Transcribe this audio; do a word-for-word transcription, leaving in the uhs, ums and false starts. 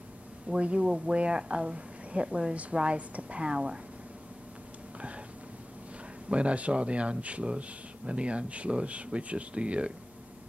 Were you aware of Hitler's rise to power? When I saw the Anschluss, when the Anschluss, which is the uh,